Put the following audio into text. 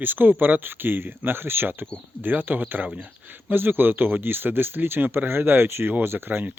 Військовий парад в Києві на Хрещатику 9 травня. Ми звикли до того дійства, десятиліттями переглядаючи його з екранів.